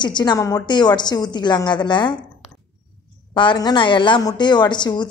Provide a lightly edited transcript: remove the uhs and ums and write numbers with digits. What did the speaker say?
நம்ம முட்டையை உடச்சி ஊற்றிக்கலாங்க. அதில் பாருங்கள், நான் எல்லா முட்டையும் உடச்சி.